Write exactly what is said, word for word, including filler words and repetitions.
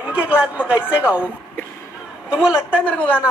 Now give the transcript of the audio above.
इनके क्लास में कैसे गाऊं? तुमको लगता है मेरे को गाना?